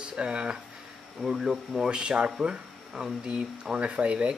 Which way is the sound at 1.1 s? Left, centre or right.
Centre.